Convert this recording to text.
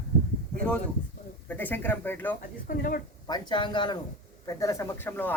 ఈరోజు పెద్దశంకరంపేటలో పంచాంగాలను పెద్దల సమక్షంలో.